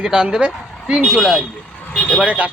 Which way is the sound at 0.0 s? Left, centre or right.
Centre.